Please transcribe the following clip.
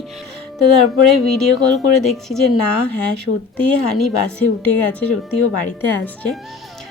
তো তারপরে video call করে দেখছি যে না, হ্যাঁ সত্যিই হানি বাসে উঠে গেছে, সত্যিই ও বাড়িতে আসছে।